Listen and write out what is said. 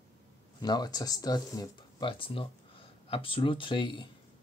Now it's a stirred nib, but it's not absolutely.